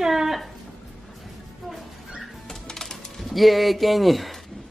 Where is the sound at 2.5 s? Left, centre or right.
Centre.